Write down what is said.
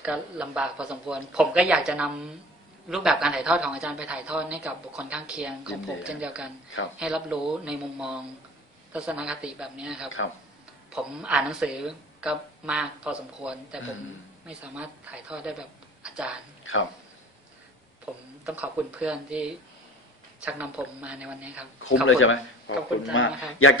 ก็ลำบากพอสมควร ผมก็อยากจะนำรูปแบบการถ่ายทอดของอาจารย์ไปถ่ายทอดให้กับบุคคลข้างเคียงของผมเช่นเดียวกัน ครับ ให้รับรู้ในมุมมองทัศนคติแบบนี้ครับ ครับ ผมอ่านหนังสือก็มากพอสมควร แต่ผมไม่สามารถถ่ายทอดได้แบบอาจารย์ ครับ ผมต้องขอบคุณเพื่อนที่ชักนำผมมาในวันนี้ครับ คุ้มเลยใช่ไหม ขอบคุณ มาก อาจารย์ครับ อยาก